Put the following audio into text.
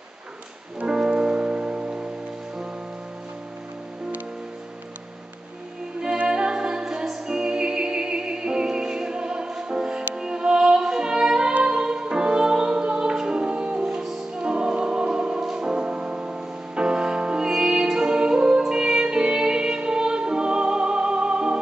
Nella fantasia io vedo un mondo giusto, lì tutti vivono.